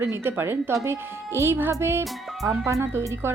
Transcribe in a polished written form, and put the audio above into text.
নিতে পারেন। তবে এইভাবে আমপানা তৈরি করা।